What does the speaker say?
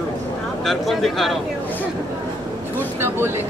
दर्पण दिखा रहा हूँ। झूठ ना बोले।